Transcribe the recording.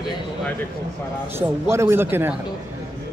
So what are we looking at?